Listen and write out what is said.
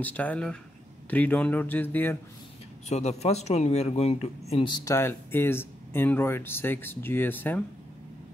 Installer. Three downloads is there. So the first one we are going to install is Android 6 GSM.